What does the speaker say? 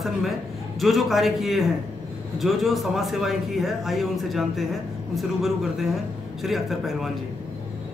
में जो जो कार्य किए हैं, जो जो समाज सेवाएं की है, आइए उनसे जानते हैं, उनसे रूबरू करते हैं। श्री अख्तर पहलवान जी।